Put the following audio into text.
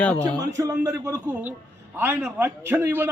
వచ్చే మనుషులందరి కొరకు ఆయన రక్షణ ఇవ్వడానికి.